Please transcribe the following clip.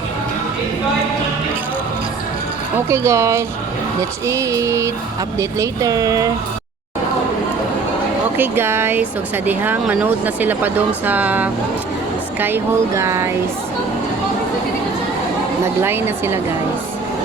Okay guys, let's eat. Update later. Okay guys, so sa dihang manood na sila padong sa Sky Hall, guys. Nagline na sila, guys.